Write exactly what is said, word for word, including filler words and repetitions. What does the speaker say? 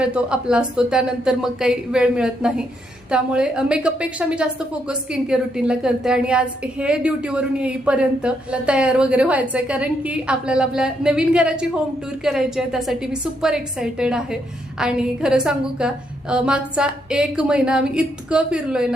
तो आपला असतो, त्यानंतर मग काही वेळ मिळत नाही. त्यामुळे मेकअपपेक्षा मी जास्त focus skin care रुटीनला करते. आणि आज हे ड्युटीवरून येईपर्यंत मला तयार वगैरे व्हायचंय, कारण की आपल्याला आपल्या नवीन घराची होम टूर करायची आहे. त्यासाठी मी सुपर एक्सायटेड आहे. आणि खरं सांगू का, अ, मागचा एक महिना आम्ही इतकं फिरलोय ना.